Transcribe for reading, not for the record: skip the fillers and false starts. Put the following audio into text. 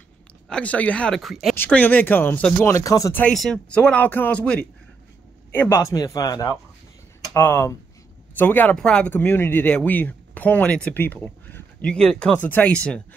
I can show you how to create a stream of income. So if you want a consultation, so what all comes with it? Inbox me and find out. So we got a private community that we pouring into people. You get a consultation.